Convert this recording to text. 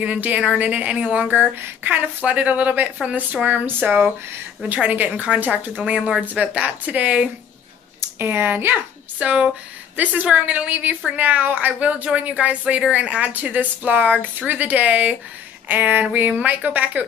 And Dan aren't in it any longer. Kind of flooded a little bit from the storm, so I've been trying to get in contact with the landlords about that today. And yeah, so this is where I'm going to leave you for now. I will join you guys later and add to this vlog through the day, and we might go back out.